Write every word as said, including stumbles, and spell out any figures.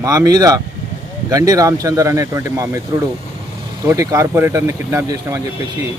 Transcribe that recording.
మా మీద గండి రామచందర్ అనేటువంటి మా మిత్రుడు తోటి కార్పొరేటర్ని కిడ్నాప్ చేసినామని చెప్పేసి.